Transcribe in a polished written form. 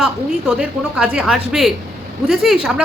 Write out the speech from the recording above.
উনি তোদের কোনো কাজে আসবে, বুঝেছিস? আমরা।